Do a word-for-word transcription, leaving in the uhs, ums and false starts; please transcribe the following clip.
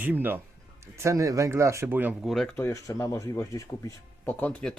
Zimno. Ceny węgla szybują w górę. Kto jeszcze ma możliwość gdzieś kupić pokątnie,